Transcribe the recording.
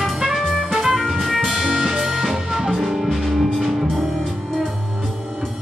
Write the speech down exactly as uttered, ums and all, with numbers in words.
(no speech)